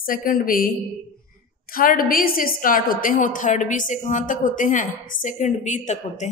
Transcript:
Second B, third B से start होते हैं और थर्ड बी से कहाँ तक होते हैं, सेकंड बी तक होते हैं।